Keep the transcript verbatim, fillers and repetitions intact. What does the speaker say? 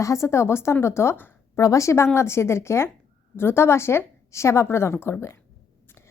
হাসাতে অবস্থানরত প্রবাসী বাংলাদেশিদেরকে দূতাবাসের সেবা প্রদান করবে।